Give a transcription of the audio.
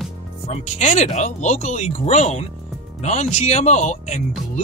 from Canada, locally grown, non-GMO, and